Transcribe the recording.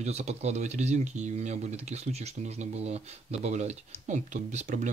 Придется подкладывать резинки, и у меня были такие случаи, что нужно было добавлять. Ну, то без проблем.